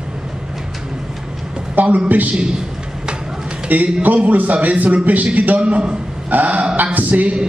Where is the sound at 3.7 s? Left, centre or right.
Right.